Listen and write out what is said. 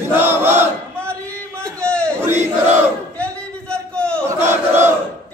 जिंदाबाद। हमारी मांगे पूरी करो। डेली वेजर को पक्का करो।